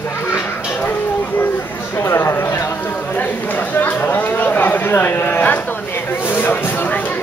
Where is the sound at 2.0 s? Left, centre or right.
Left.